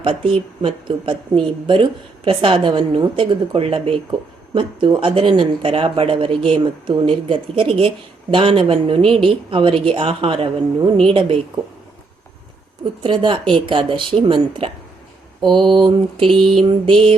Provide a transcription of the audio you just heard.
ಪತಿ ಮತ್ತು ಪತ್ನಿ ಇಬ್ಬರೂ ಪ್ರಸಾದವನ್ನು ತೆಗೆದುಕೊಳ್ಳಬೇಕು ಮತ್ತು ಅದರ ನಂತರ ಬಡವರಿಗೆ ಮತ್ತು ನಿರ್ಗತಿಕರಿಗೆ ದಾನವನ್ನು ನೀಡಿ ಅವರಿಗೆ ಆಹಾರವನ್ನು ನೀಡಬೇಕು. ಪುತ್ರದ ಏಕಾದಶಿ ಮಂತ್ರ. ಓಂ ಕ್ಲೀಂ.